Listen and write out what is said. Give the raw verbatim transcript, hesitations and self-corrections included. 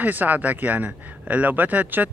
يساعدك يعني لو بدها تشتي.